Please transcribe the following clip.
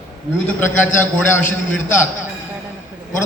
विविध प्रकारच्या गोळ्या औषधी मिळतात.